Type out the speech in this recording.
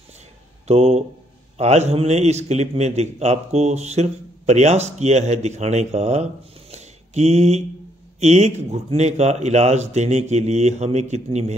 तो आज हमने इस क्लिप में आपको सिर्फ प्रयास किया है दिखाने का कि एक घुटने का इलाज देने के लिए हमें कितनी मेहनत।